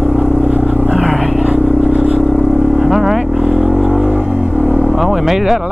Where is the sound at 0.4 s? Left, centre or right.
Right.